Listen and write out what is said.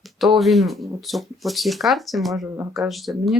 То він по цій карті може каже, мені.